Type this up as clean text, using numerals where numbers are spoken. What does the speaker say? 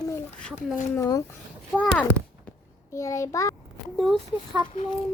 ไหมล่ะครับน้องๆว่า มีอะไรบ้าง ดูสิครับน้อง